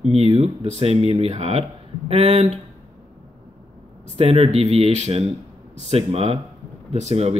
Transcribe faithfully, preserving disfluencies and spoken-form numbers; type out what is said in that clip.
mu, the same mean we had, and standard deviation sigma, the sigma we